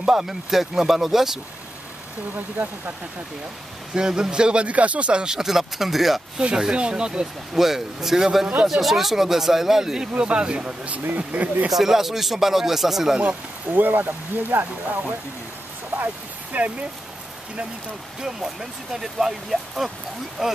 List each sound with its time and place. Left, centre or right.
0.0 s speech: centre
2.3 s speech: right
3.9 s speech: centre
5.2 s speech: centre
6.4 s speech: centre
7.5 s speech: centre
10.1 s speech: right
11.7 s speech: centre
13.7 s speech: right
16.5 s speech: right
18.2 s speech: centre